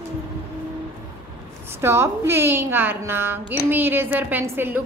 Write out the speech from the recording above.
Stop playing, Aarna. Give me eraser pencil. Look.